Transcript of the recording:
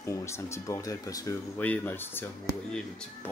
Bon, c'est un petit bordel parce que vous voyez ma petite sœur, vous voyez le petit